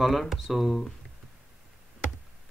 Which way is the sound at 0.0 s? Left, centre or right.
Centre.